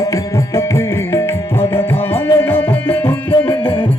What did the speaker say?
சின்ன தம்பி, அதனால நமக்கு துன்பமில்லை.